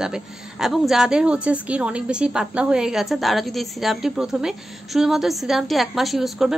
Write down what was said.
যাবে। এবং যাদের হচ্ছে স্কিন অনেক বেশি পাতলা হয়ে গেছে, তারা যদি এই সিরামটি প্রথমে শুধুমাত্র সিরামটি 1 মাস ইউজ করবে।